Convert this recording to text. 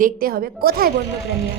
দেখতে হবে কোথায় বন্যপ্রাণী।